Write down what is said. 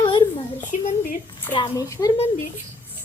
महर्षी मंदिर, रामेश्वर मंदिर.